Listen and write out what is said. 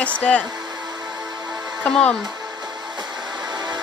Missed it. Come on.